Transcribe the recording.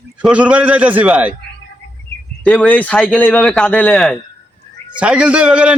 শ্বশুর বাড়ি যাইতেছি ভাই। তে এই সাইকেল এইভাবে কাঁধে লেয়? সাইকেল তো এভাবে।